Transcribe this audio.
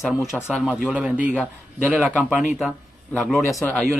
Muchas almas. Dios le bendiga. Dele la campanita. La gloria sea a Dios.